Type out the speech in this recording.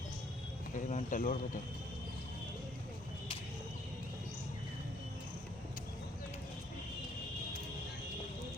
এই ভ্যানটা লোড ভেতর।